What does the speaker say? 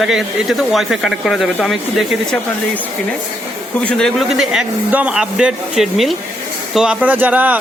এটাতে wifi connect করা যাবে। তো আমি একটু দেখিয়ে দিচ্ছি আপনাদের এই স্ক্রিনে, খুবই সুন্দর। এগুলো কিন্তু একদম আপডেট ট্রেডমিল। তো আপনারা যারা